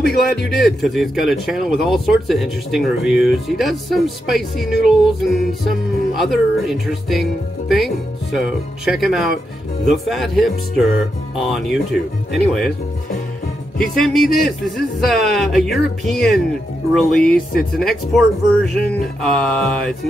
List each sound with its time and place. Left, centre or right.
0.0 s speech: centre
13.7 s speech: centre